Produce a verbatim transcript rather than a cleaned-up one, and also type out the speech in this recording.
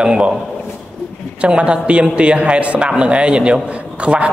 ងបង ចឹងបានថាទៀមទាហេតុស្ដាប់នឹងឯងញាតិញោមខ្វះ។